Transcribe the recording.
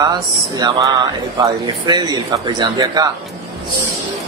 Se llama el padre Freddy, el capellán de acá.